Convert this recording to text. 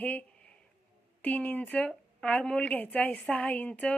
हे 3 inch armhole घ्यायचा आहे, 6 इंच.